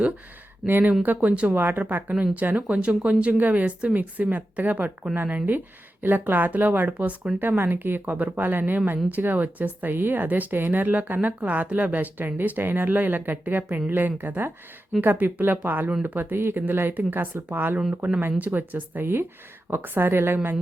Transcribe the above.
నేను ఇంకా కొంచెం వాటర్ పక్కన ఉంచాను. కొంచెం కొంచెంగా వేస్తూ మిక్సీ మెత్తగా పట్టుకున్నానండి. ఇలా క్లాత్లో వడపోసుకుంటే మనకి కొబ్బరి పాలు అనేవి మంచిగా వచ్చేస్తాయి. అదే స్టెయినర్లో కన్నా క్లాత్లో బెస్ట్ అండి. స్టెయినర్లో ఇలా గట్టిగా పిండలేం కదా, ఇంకా పిప్పులో పాలు ఉండిపోతాయి. ఇందులో అయితే ఇంకా అసలు పాలు వండుకున్న మంచిగా వచ్చేస్తాయి. ఒకసారి ఇలా.